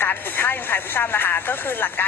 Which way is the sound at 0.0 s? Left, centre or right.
Left.